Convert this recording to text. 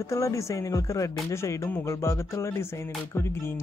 ഭാഗത്തുള്ള ഡിസൈനുകൾക്ക് റെഡിന്റെ ഷെയ്ഡും മുകൾ ഭാഗത്തുള്ള ഡിസൈനുകൾക്ക് ഒരു ഗ്രീൻ.